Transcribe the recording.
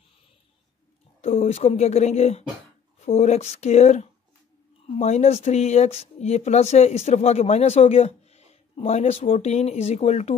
तो इसको हम क्या करेंगे, 4x square minus 3x, ये प्लस है इस तरफ आके माइनस हो गया, minus 14 is equal to.